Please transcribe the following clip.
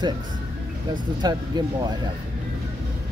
6. That's the type of gimbal I have.